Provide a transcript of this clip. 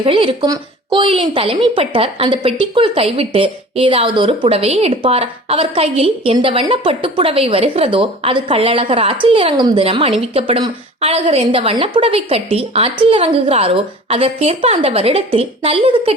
இருக்கும். கோயிலின் தலைமை பட்டர் அந்த பெட்டிக்குள் கைவிட்டு ஏதாவது ஒரு புடவையை எடுப்பார். அவர் கையில் எந்த வண்ண பட்டு புடவை வருகிறதோ அது கள்ளழகர் ஆற்றில் இறங்கும் தினம் அணிவிக்கப்படும். அழகர் எந்த வண்ண புடவை கட்டி ஆற்றில் இறங்குகிறாரோ அதற்கேற்ப அந்த வருடத்தில் நல்லது.